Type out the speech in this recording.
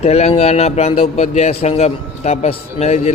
తెలంగాణ ప్రాంత ఉపాధ్యాయ సంఘం తాపస్ మెదక్.